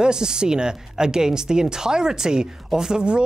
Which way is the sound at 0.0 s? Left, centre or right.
Centre.